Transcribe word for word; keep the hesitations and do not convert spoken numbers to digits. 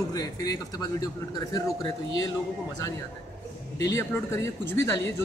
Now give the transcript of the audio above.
रुक रहे, फिर एक हफ्ते बाद वीडियो अपलोड करें, फिर रुक रहे, तो ये लोगों को मज़ा नहीं आता है। डेली अपलोड करिए, कुछ भी डालिए जो।